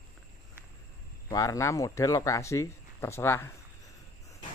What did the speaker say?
Warna, model, lokasi terserah.